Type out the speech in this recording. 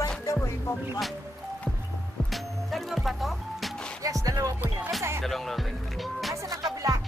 By the way, Popcorn. Dalawa ba to? Yes, dalawa po yan. Dalawang lote. Nasa ng kabila?